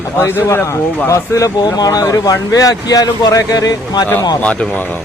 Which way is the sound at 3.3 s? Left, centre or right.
Left.